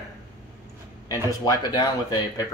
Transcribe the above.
And just wipe it down with a paper